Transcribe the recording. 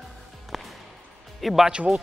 E bate voltando.